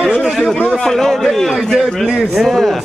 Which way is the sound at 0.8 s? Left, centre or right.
Centre.